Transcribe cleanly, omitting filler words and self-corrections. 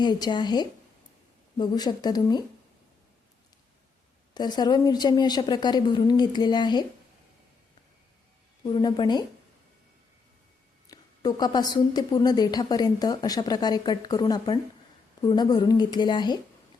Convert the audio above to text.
घ्यायच्या आहे. बघू शकता तुम्ही. तर सर्व मिरच्या मी अशा प्रकारे भरून घेतलेल्या आहे पूर्णपणे. टोकापासून ते पूर्ण देठापर्यंत अशा प्रकारे कट करून आपण पूर्ण भरून घेतलेलं आहे.